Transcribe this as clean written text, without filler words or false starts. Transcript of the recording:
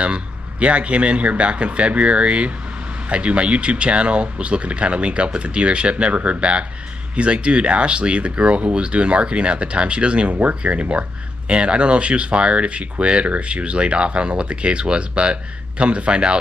Yeah, I came in here back in February. I do my YouTube channel, was looking to kind of link up with the dealership, never heard back. He's like, dude, Ashley, the girl who was doing marketing at the time, she doesn't even work here anymore. And I don't know if she was fired, if she quit, or if she was laid off. I don't know what the case was, but come to find out,